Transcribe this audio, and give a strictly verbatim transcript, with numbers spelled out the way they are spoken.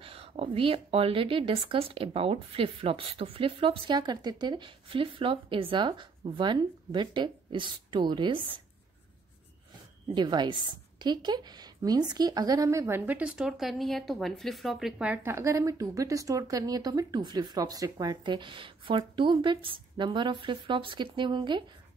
We already discussed about flip flops. तो flip flops क्या करते थे? Flip flop is a one bit storage device, ठीक है। मीन्स कि अगर हमें one bit store करनी है तो one flip flop required था, अगर हमें to bit store करनी है तो हमें to flip flops required थे। For two bits number of flip flops कितने होंगे?